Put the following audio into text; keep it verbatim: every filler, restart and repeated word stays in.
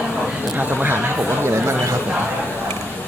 เดี๋ยวพาชมอาหารนะครับผมว่ามีอะไรบ้างนะครับผม